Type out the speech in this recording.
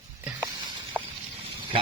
Gak.